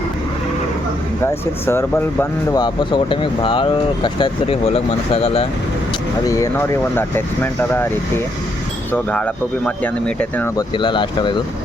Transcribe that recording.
Guys, ಇಲ್ಲಿ sir ಬಲ್ ಬಂದು ವಾಪಸ್ ಹೋಗೋ ಟೈಮಿಗೆ ಭಾಳ ಕಷ್ಟ ಆಯ್ತು ರೀ, ಹೋಲಕ್ಕೆ ಮನಸ್ಸಾಗಲ್ಲ. ಅದು ಏನೋ ರೀ ಒಂದು ಅಟ್ಯಾಚ್ಮೆಂಟ್ ಅದ ಆ ರೀತಿ. ಸೊ ಗಾಳಪ್ಪ ಭೀ ಮತ್ತೆ ಎಂದು ಮೀಟ್ ಐತೆ ನನಗೆ ಗೊತ್ತಿಲ್ಲ ಲಾಸ್ಟ್ ಇದು.